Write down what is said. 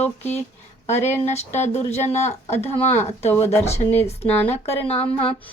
की अरे नष्टा दुर्जन अधमा, तव दर्शने स्नान करेन आम्हा.